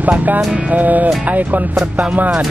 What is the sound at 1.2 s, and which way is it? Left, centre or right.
Speech, right.